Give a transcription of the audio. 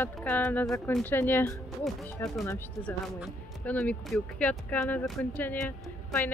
Kwiatka na zakończenie. Uff, światło nam się tu załamuje. Pełno mi kupił kwiatka na zakończenie. Fajne.